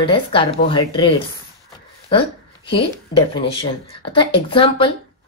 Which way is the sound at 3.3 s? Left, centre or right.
Centre.